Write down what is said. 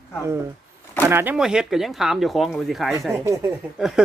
ครับ เออ ขนาดยังบ่เฮ็ดก็ยังถามเจ้าของว่าสิขายไส